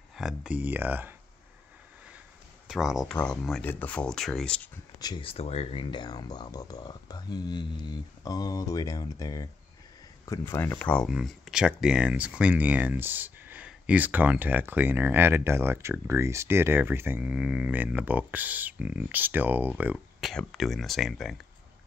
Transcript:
Had the throttle problem. I did the full trace, chased the wiring down, blah, blah, blah, blah, all the way down to there. Couldn't find a problem. Checked the ends, cleaned the ends, used contact cleaner, added dielectric grease, did everything in the books, and still it kept doing the same thing.